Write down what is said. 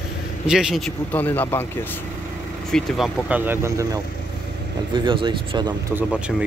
10,5 tony na bank jest. Kwity wam pokażę, jak będę miał. Jak wywiozę i sprzedam, to zobaczymy.